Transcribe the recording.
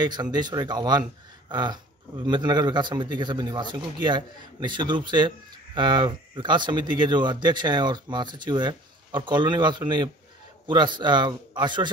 एक संदेश और एक आह्वान मित्रनगर विकास समिति के सभी निवासियों को किया है। निश्चित रूप से विकास समिति के जो अध्यक्ष हैं और महासचिव हैं और कॉलोनी वासियों ने पूरा आश्वासन।